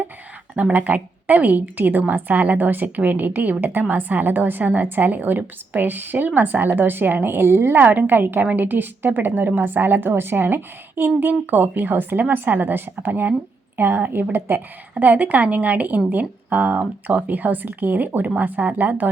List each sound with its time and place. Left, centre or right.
0.5 s a woman's voice: right